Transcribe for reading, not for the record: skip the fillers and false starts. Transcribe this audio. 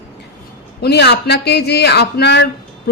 উনি আপনাকে যে আপনার